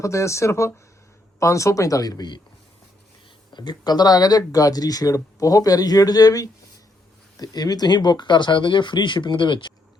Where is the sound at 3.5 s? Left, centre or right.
Left.